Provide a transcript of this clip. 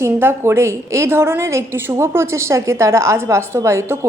চিন্তা করেই এই ধরনের একটি শুভ প্রচেষ্টাকে তারা আজ বাস্তবায়িত।